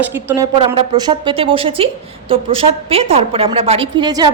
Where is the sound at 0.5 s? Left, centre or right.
Centre.